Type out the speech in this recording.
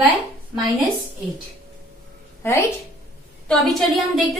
By -8, right. तो अभी चलिए हम देखते।